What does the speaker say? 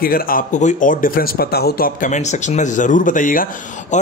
अगर आपको कोई और डिफरेंस पता हो तो आप कमेंट सेक्शन में जरूर बताइएगा। और